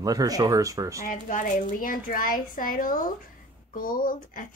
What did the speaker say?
Let her show hers first. I have got a Leon Draisaitl gold.